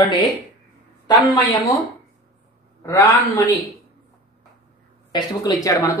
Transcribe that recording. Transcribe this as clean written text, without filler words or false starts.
చూడండి, తన్మయము రాన్మణి టెక్స్ట్ బుక్లో ఇచ్చాడు మనకు.